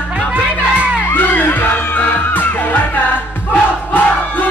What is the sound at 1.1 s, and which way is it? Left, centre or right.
Music, left.